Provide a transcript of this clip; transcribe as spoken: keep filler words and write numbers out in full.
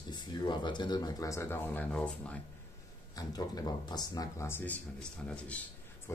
If you have attended my class either online or offline, I'm talking about personal classes, you understand that is for.